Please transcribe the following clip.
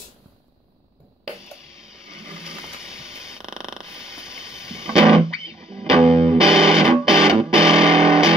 (no speech)